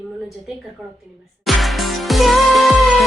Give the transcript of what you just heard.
ನಿಮ್ಮನ್ನು ಜೊತೆ ಕರ್ಕೊಂಡು ಹೋಗ್ತೀನಿ ಬಸ್.